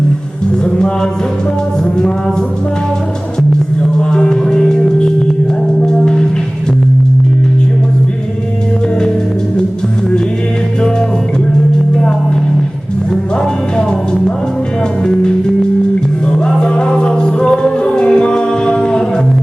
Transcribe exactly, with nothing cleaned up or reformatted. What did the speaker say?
Зима, зима, зима, зима, зняла мої ручні гальма, чимось білим літо вбила. Зима, зима, зима, зима, звела зараза з розума.